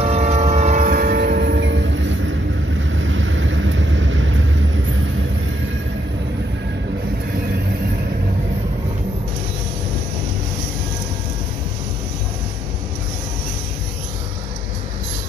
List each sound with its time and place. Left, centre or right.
0.0 s train: right
2.9 s vehicle: right